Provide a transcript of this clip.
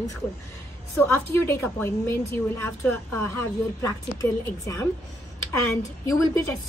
School. So after you take appointment, you will have to have your practical exam, and you will be tested.